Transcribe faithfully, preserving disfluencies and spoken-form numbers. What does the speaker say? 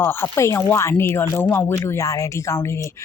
အပိန်အဝအနေတော့လုံးဝဝတ်လို့ရတယ်ဒီကောင်လေးတွေ။